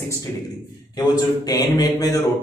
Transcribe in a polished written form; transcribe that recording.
60 degree. कि वो जो 10 मिनट में जो।